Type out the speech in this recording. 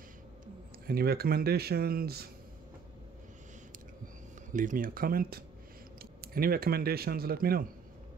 Any recommendations? Leave me a comment. Any recommendations, let me know.